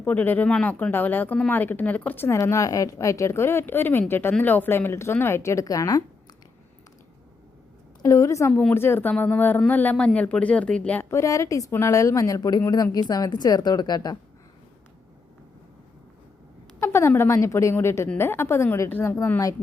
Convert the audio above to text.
പൊടിയുടെ ഒരു മണമൊക്കെ ഉണ്ടാവില്ല, അതൊക്കെ ഒന്ന് മാറിക്കിട്ടുന്നതിൽ കുറച്ച് നേരം ഒന്ന് വഴറ്റിയെടുക്കുക. ഒരു മിനിറ്റ് കേട്ടോ, ഒന്ന് ലോ ഫ്ലെയിമിലിട്ടിട്ട് ഒന്ന് വഴറ്റിയെടുക്കുകയാണ്. അല്ല, ഒരു സംഭവം കൂടി ചേർത്താൽ മതി, വേറെ ഒന്നുമല്ല, മഞ്ഞൾപ്പൊടി ചേർത്തിട്ടില്ല. അപ്പോൾ ഒരു അര ടീസ്പൂൺ അളവിൽ മഞ്ഞൾപ്പൊടിയും കൂടി നമുക്ക് ഈ സമയത്ത് ചേർത്ത് കൊടുക്കാം കേട്ടോ. അപ്പോൾ നമ്മുടെ മഞ്ഞൾപ്പൊടിയും കൂടി ഇട്ടിട്ടുണ്ട്. അപ്പോൾ അതും കൂടി ഇട്ടിട്ട് നമുക്ക് നന്നായിട്ട്